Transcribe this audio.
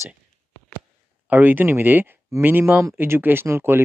Aru etu nimite minimum educational qualification.